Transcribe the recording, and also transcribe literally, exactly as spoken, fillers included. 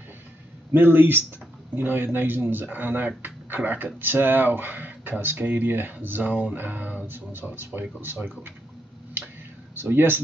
Middle East, United Nations, Anak Krakatau, Cascadia Zone, and some sort of cycle. Cycle. So yesterday.